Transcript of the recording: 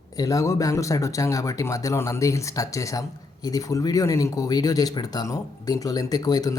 ఎలాగో బెంగళూరు సైడ్ వచ్చాం కాబట్టి మధ్యలో నంది హిల్స్ టచ్ చేసాం. ఇది ఫుల్ వీడియో నేను ఇంకో వీడియో చేసి పెడతాను, దీంట్లో లెంత్ ఎక్కువైతుంది.